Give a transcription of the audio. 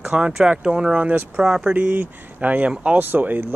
Contract owner on this property. I am also a